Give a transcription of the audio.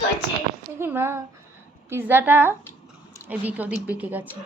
মা, পিৎজাটা এদিক ওদিক বেঁকে গেছে।